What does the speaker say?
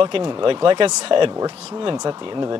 Fucking, like I said, we're humans at the end of the